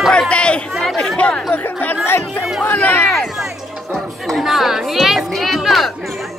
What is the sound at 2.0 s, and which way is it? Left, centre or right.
Speech, left.